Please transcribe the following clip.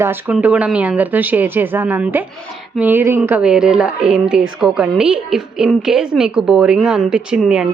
దాచుకుంటూ కూడా మీ అందరితో షేర్ చేశాను అంతే. మీరు ఇంకా వేరేలా ఏం తీసుకోకండి. If in case మీకు బోరింగ్గా అనిపించింది అంటే.